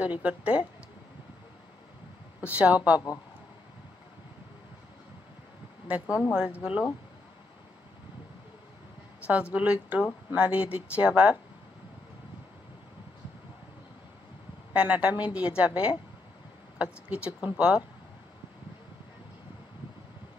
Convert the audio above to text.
তৈরি করতে উৎসাহ পাবো। দেখুন মরিচগুলো, সসগুলো একটু নাড়িয়ে দিচ্ছি আবার। ফেনাটা মিলিয়ে যাবে কিছুক্ষণ পর।